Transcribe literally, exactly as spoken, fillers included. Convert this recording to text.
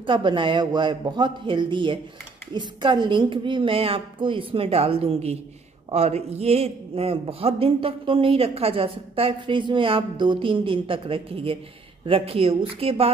का बनाया हुआ है, बहुत हेल्दी है। इसका लिंक भी मैं आपको इसमें डाल दूंगी। और ये बहुत दिन तक तो नहीं रखा जा सकता है, फ्रिज में आप दो तीन दिन तक रखिए रखिए उसके बाद।